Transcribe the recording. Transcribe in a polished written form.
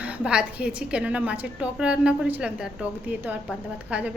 ভাত খেয়েছি, কেননা মাছের টক রান্না করেছিলাম, তার টক দিয়ে তো আর পান্তা ভাত খাওয়া যাবে।